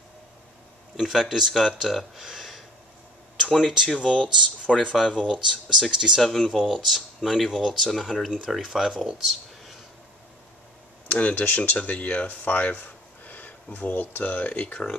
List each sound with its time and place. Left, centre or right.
0.9 s speech: centre
4.0 s speech: centre
5.0 s speech: centre
5.3 s speech: centre
6.2 s speech: centre
11.1 s speech: left
11.4 s speech: left
11.7 s speech: left